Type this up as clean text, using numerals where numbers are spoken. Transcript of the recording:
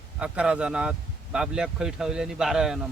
11 जणात, बाबल्याक खंय ठेवले आणि 12व्या.